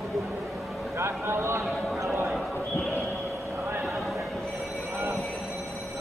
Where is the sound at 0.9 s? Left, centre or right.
Right.